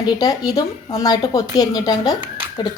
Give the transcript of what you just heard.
വേണ്ടിയിട്ട് ഇതും നന്നായിട്ട് കൊത്തി അരിഞ്ഞിട്ട് അങ്ങോട്ട് എടുക്കാം.